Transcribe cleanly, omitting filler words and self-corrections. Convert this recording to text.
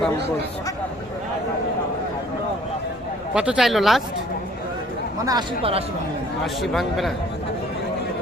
দাম বলছে। কত চাইলো লাস্ট? মানে 80 পার, 80 ভাঙবে। 80 ভাঙবে না।